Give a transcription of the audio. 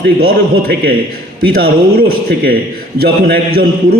গর্ভ থেকে, পিতার ঔরস থেকে যখন একজন পুরুষ।